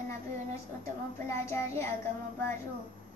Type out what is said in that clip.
Nabi Yunus untuk mempelajari agama baru.